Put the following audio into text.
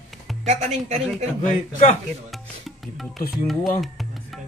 Kataning, taning, taning. Agay ka. Giputos yung buwang.